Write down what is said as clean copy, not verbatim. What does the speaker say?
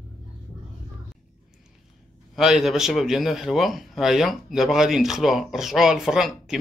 ها هي دابا الشباب ديالنا الحلوة، ها هي دابا غادي ندخلوها نرجعوها للفران.